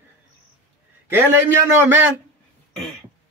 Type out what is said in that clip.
Kele imiano, men?